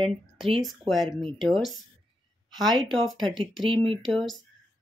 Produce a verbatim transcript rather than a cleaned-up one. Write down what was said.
three square meters, height of thirty-three meters.